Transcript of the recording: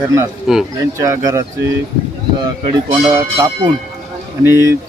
खैरनार यांच्या घराचे कडीकोंडा कापून आणि